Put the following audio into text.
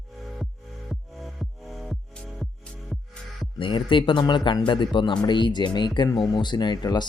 നേരത്തെ ഇപ്പം നമ്മൾ കണ്ടത് ഇപ്പം നമ്മുടെ ഈ ജമൈക്കൻ മോമോസിനായിട്ടുള്ള